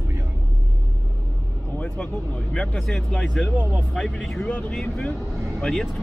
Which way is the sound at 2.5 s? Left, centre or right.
Centre.